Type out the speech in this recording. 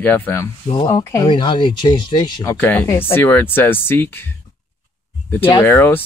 FM. No. Okay. I mean, how do you change station? Okay. See where it says seek? The two arrows?